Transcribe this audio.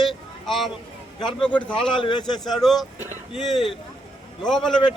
ఆ గర్భగుడి తాళాలు వేసేశాడు. ఈ లోపల.